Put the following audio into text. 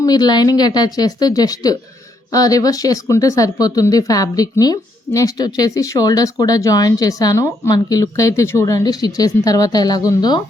మీరు lining attach చేస్తే just reverse చేసుకుంటే సరిపోతుంది ఫ్యాబ్రిక్ని. నెక్స్ట్ వచ్చేసి షోల్డర్స్ కూడా జాయిన్ చేశాను. మనకి లుక్ అయితే చూడండి స్టిచ్ చేసిన తర్వాత ఎలాగుందో.